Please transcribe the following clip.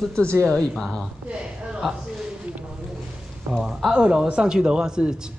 这些而已嘛，哈。对，二楼是古文物。哦，啊，二楼上去的话是。